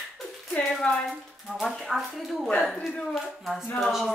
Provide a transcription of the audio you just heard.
Ok, vai. Ma quanti? Altri due? Altri due. No, spero ci